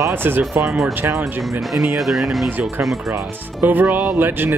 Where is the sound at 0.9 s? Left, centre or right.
Right.